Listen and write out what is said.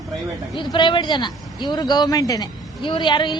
ಇದು ಪ್ರೈವೇಟ್ ಜನ, ಇವರು ಗೌರ್ಮೆಂಟೇನೆ. ಇವ್ರು ಯಾರು.